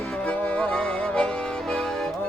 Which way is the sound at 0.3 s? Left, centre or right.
Left.